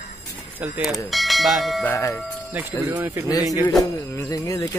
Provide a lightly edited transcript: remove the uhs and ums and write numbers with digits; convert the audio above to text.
चलते हैं, bye bye. Next video में फिर मिलेंगे। नेक्स्ट वीडियो में मिलेंगे, लेकिन।